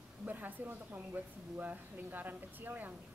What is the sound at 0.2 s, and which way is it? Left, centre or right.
Speech, right.